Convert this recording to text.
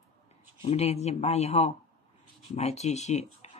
我们这个引拔以后，我们还继续。